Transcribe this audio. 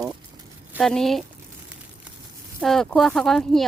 ตอนนี้ ขั้วเขาก็เหี่ยว